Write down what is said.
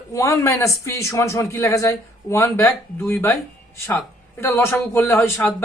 One minus P সমান সমান কি লেখা যায়? ওয়ান ভাগ 2/7। এটা লসাগু করলে হয় সাত।